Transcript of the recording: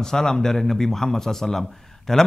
Salam dari Nabi Muhammad SAW. Dalam